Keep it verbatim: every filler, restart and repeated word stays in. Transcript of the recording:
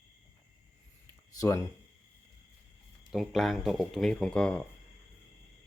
ส่วน ตรงกลางตรงอกตรงนี้ผมก็